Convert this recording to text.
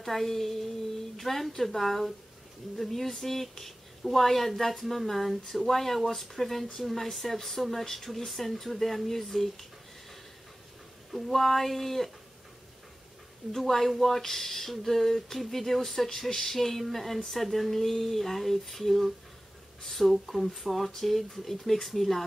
I dreamt about the music, why at that moment, why I was preventing myself so much to listen to their music, why do I watch the clip video such a shame and suddenly I feel so comforted. It makes me laugh.